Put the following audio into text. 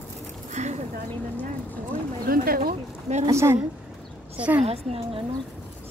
Sa dami na niyan. Uy, Doon tayo, oh. Meron Asan? doon. Sa Saan? taas ng ano.